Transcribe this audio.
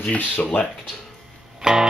Select.